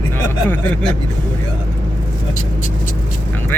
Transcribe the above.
Oh. Video dia. Ang